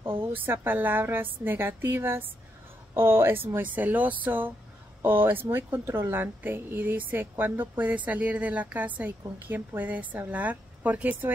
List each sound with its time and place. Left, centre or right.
0.2 s a woman's voice: right